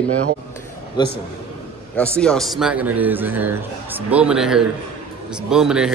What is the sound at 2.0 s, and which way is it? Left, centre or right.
A man's voice, centre.